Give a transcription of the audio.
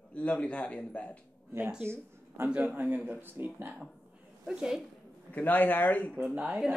Lovely to have you in the bed. Thank you. I'm going to go to sleep now. Okay. Good night, Harry. Good night. Good.